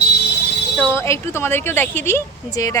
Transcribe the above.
তো একটু তোমাদেরকেও দেখিয়ে দিই যে।